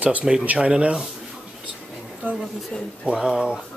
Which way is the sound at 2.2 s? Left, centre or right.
Right.